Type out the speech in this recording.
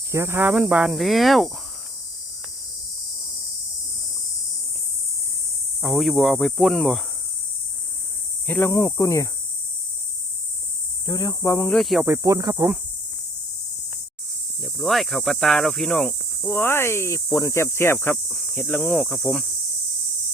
เสียทามันบานแล้ว เอาอยู่บ่เอาไปป่นบ่ เห็ดละโงกตัวเนี่ย เดี๋ยวบ่าวมึงเลยที่เอาไปป่นครับผม เรียบร้อยเข้ากระตาแล้วพี่น้องโอ้ยป่นแซ่บๆครับเห็ดละโงกครับผม